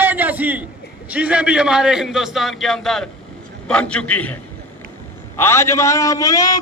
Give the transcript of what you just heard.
जैसी चीजें भी हमारे हिंदुस्तान के अंदर बन चुकी हैं। आज हमारा मुल्क।